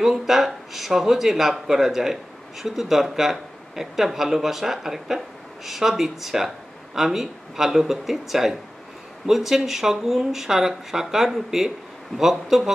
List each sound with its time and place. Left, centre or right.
0.0 s speech: centre